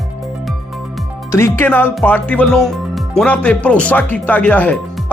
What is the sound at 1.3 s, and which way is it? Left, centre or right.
Speech, centre.